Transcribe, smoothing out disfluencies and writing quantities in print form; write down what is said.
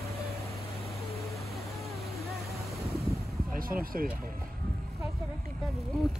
最初の一人だ、これ。最初の一人。